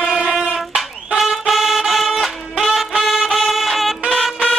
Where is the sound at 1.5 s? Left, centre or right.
Centre.